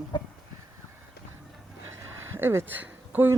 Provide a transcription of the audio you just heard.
Evet, koyun.